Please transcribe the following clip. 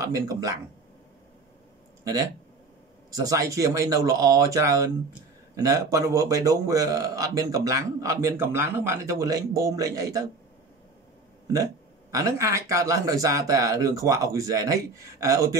អត់មានកម្លាំងឃើញទេ? សរសៃឈាមអីនៅល្អច្រើនណា ប៉ុន្តែបេះដូងវាអត់មានកម្លាំង អត់មានកម្លាំងហ្នឹងបានទៅវាលែងបូមលែងអីទៅណា។ អាហ្នឹងអាចកើតឡើងដោយសារតែរឿងខ្វះអុកស៊ីហ្សែនហើយ។ ឧទា